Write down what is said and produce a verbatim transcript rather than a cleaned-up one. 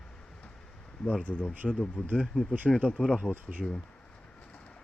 Bardzo dobrze, do budy. Niepotrzebnie tamtą rafę otworzyłem.